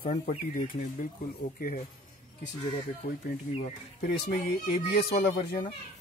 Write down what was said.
Front पट्टी देख लें, बिल्कुल ओके है, किसी जगह पे कोई पेंट नहीं हुआ। फिर इसमें ये ABS वाला वर्जन है।